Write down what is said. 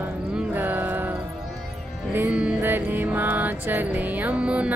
Ganga Vindhya Himachal Yamuna.